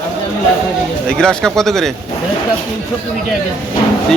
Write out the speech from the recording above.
এই গ্রাস কাপ কত করে? 320 টাকা কেজি।